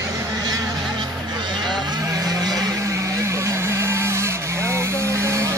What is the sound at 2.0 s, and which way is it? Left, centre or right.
Vehicle, right.